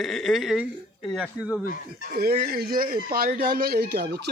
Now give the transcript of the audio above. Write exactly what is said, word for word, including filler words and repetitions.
এই এই এই একই জমি। এই এই যে এই পাড়িটা হলো এইটা, বুঝছেন?